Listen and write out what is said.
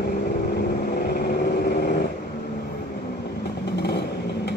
(no speech)